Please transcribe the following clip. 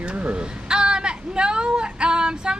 Here or? No, some.